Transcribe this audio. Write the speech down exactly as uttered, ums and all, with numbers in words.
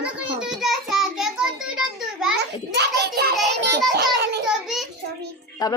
দুই দশ এক এক দুই দশ দুই বার দুই তিন দুই দশ চব্বিশ। তারপর।